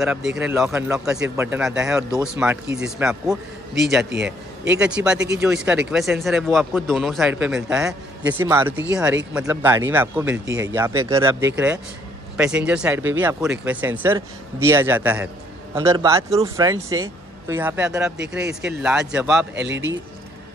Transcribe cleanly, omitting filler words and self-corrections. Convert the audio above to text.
अगर आप देख रहे हैं लॉक अनलॉक का सिर्फ बटन आता है और दो स्मार्ट कीज इसमें आपको दी जाती है। एक अच्छी बात है कि जो इसका रिक्वेस्ट सेंसर है वो आपको दोनों साइड पे मिलता है, जैसे मारुति की हर एक मतलब गाड़ी में आपको मिलती है। यहाँ पे अगर आप देख रहे हैं पैसेंजर साइड पे भी आपको रिक्वेस्ट सेंसर दिया जाता है। अगर बात करूँ फ्रंट से तो यहाँ पे अगर आप देख रहे हैं इसके लाजवाब LED।